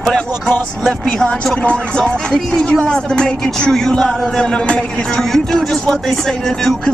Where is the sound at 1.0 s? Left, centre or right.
Centre.